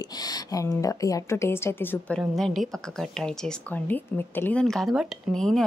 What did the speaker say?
And ఈ అట్టు taste అయితే సూపర్ ఉందండి, పక్కగా ట్రై చేసుకోండి. మీకు తెలియదని కాదు, బట్ నేనే.